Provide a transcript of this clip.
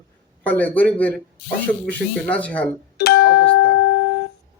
ফলে গরিবের অসুখ বিসুখে নাজেহাল অবস্থা।